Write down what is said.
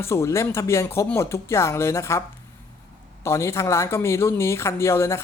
ศูนย์เล่มทะเบียนครบหมดทุกอย่างเลยนะครับ ตอนนี้ทางร้านก็มีรุ่นนี้คันเดียวเลยนะ